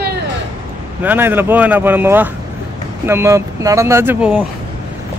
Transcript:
வேணாம், இதில் போக வேணாம்ப்பா, நம்ம வா, நம்ம நடந்தாச்சும் போவோம்.